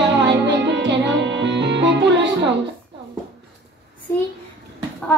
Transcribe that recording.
Now I going to carol popular songs. See.